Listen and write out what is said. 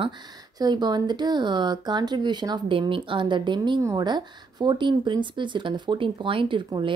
So இப்போ வந்துட்டு contribution of டெம்மிங், அந்த டெம்மிங்கோட 14 பிரின்சிபல்ஸ் இருக்குது, அந்த 14 பாயிண்ட் இருக்கும் இல்லையா?